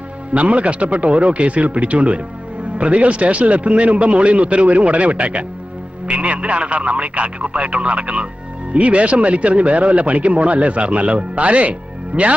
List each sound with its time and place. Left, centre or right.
0.3 s speech: right